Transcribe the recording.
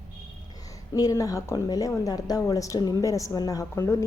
ನೀರನ್ನು ಹಾಕ್ಕೊಂಡ್ಮೇಲೆ ಒಂದು ಅರ್ಧ ಹೋಳಷ್ಟು ನಿಂಬೆ ರಸವನ್ನು ಹಾಕ್ಕೊಂಡು.